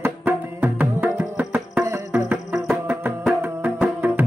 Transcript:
देखने दो। धन्यवाद।